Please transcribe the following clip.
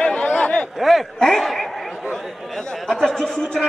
है? अच्छा, जो सूचना।